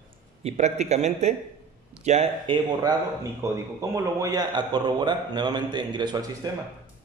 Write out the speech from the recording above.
Y prácticamente ya he borrado mi código. ¿Cómo lo voy a corroborar? Nuevamente ingreso al sistema.